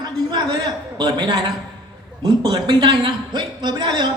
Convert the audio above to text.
ดีมากเลยเนี่ย เปิดไม่ได้นะ มึงเปิดไม่ได้นะ เฮ้ย เปิดไม่ได้เลยเหรอ?